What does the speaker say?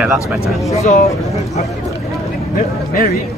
Yeah, that's better. So, Mary.